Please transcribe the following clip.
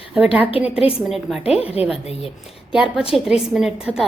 હવે ઢાંકીને 30 મિનિટ માટે રહેવા દઈએ. ત્યાર પછી 30 મિનિટ થતાં.